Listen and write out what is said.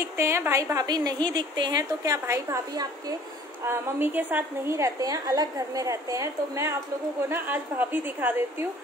दिखते हैं, भाई भाभी नहीं दिखते हैं। तो क्या भाई भाभी आपके मम्मी के साथ नहीं रहते हैं, अलग घर में रहते हैं? तो मैं आप लोगों को ना आज भाभी दिखा देती हूँ।